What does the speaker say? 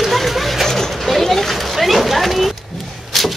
Vení, vení, vení.